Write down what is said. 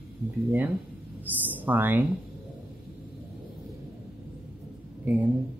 Bn sine n।